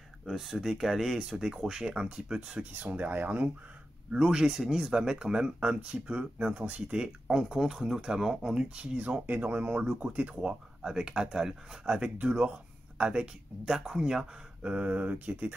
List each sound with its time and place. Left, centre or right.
0.3 s speech: centre
1.7 s speech: centre
2.6 s speech: right
4.1 s speech: centre
8.9 s speech: right
10.3 s speech: centre
13.7 s speech: centre
14.6 s speech: right